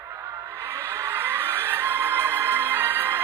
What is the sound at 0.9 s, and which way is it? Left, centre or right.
Music, right.